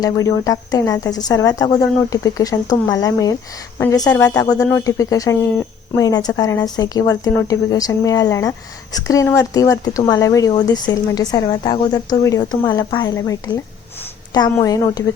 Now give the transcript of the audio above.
Video टाकते ना, त्याचं सर्वात अगोदर नोटिफिकेशन तुम्हाला मिळेल. म्हणजे सर्वात अगोदर नोटिफिकेशन मिळण्याचं कारण असं आहे की वरती नोटिफिकेशन मिळालं ना, स्क्रीनवरती वरती तुम्हाला व्हिडिओ दिसेल, म्हणजे सर्वात अगोदर तो व्हिडिओ तुम्हाला पाहायला भेटेल. त्यामुळे नोटिफिकेशन.